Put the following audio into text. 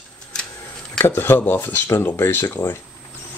I cut the hub off the spindle basically.